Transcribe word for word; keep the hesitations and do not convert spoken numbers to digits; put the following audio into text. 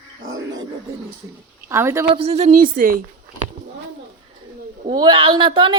আমি তো ভাবছি যে নিচেই। ওই আলনা তো অনেক।